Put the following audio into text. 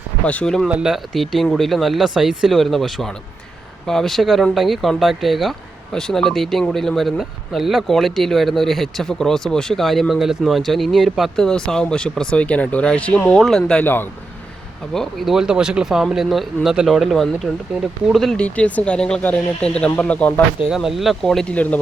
പശുവിലും നല്ല തീറ്റയും കൂടിയിൽ നല്ല സൈസിൽ വരുന്ന പശുവാണ്. അപ്പോൾ ആവശ്യക്കാരുണ്ടെങ്കിൽ കോൺടാക്റ്റ് ചെയ്യുക. പശു നല്ല തീറ്റയും കൂടിയിലും വരുന്ന നല്ല ക്വാളിറ്റിയിൽ വരുന്ന ഒരു HF cross പശു കാര്യമംഗലത്ത് നിന്ന് വാങ്ങിച്ചാൽ ഇനി ഒരു 10 ദിവസം ആകും പശു പ്രസവിക്കാനായിട്ട്. ഒരാഴ്ചയ്ക്ക് മുകളിൽ എന്തായാലും ആകും. അപ്പോൾ ഇതുപോലത്തെ പശുക്കൾ ഫാമിൽ ഇന്നത്തെ ലോഡിൽ വന്നിട്ടുണ്ട്. അപ്പോൾ ഇതിന്റെ കൂടുതൽ ഡീറ്റെയിൽസും കാര്യങ്ങളൊക്കെ അറിയാനായിട്ട് എന്റെ നമ്പറിൽ കോൺടാക്ട് ചെയ്യുക. നല്ല ക്വാളിറ്റിയിൽ വരുന്ന.